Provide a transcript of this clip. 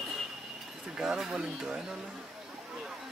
त्यस्तो गाह्रो बलिङ त होइन होला।